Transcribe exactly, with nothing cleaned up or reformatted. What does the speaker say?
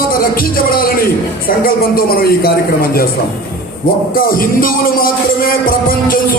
రక్షించబడాలని సంకల్పంతో మనం ఈ కార్యక్రమం చేస్తాం. ఒక్క హిందువులు మాత్రమే ప్రపంచం.